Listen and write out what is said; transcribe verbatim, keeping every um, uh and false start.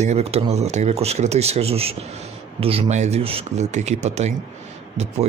Tem a ver com o treinador, tem a ver com as características dos, dos médios que a equipa tem. Depois.